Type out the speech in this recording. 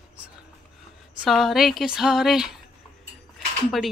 सारे के सारे बढ़िया।